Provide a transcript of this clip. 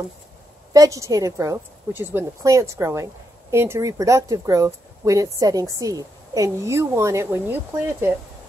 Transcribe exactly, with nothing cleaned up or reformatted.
Vegetative growth, which is when the plant's growing, into reproductive growth when it's setting seed. And you want it, when you plant it,